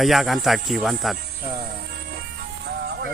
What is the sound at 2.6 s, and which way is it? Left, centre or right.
Music, right.